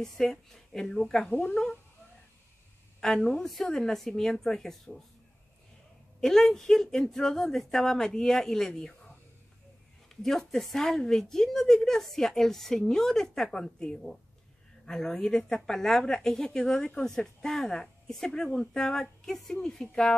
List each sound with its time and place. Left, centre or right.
0.0 s speech: centre
1.3 s speech: left
3.0 s speech: centre
6.2 s speech: centre